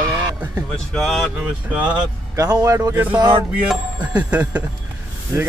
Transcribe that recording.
नमस्कार नमस्कार। कहाँ हो एडवोकेट साहब? Not beer. ये।